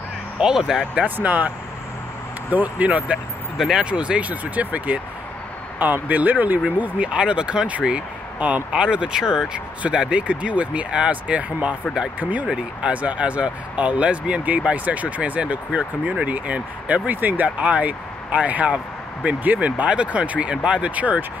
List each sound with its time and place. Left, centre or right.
0.4 s speech: centre
1.0 s speech: right
2.5 s speech: right
3.5 s speech: centre
3.8 s speech: right
6.0 s speech: right
6.8 s speech: right